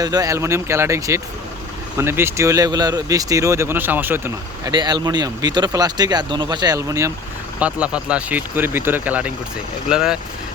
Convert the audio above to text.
হলো aluminium ক্যালাডিং sheet, মানে বৃষ্টি হলে এগুলো বৃষ্টি রোদে কোনো সমস্যা হতো না। এটা অ্যালুমিনিয়াম, ভিতরে প্লাস্টিক আর দোনো পাশে অ্যালুমিনিয়াম পাতলা পাতলা শিট করে ভিতরে ক্যালাডিং করছে। এগুলার।